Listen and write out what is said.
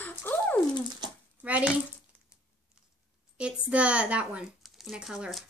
Ooh! Ready? It's that one in a color.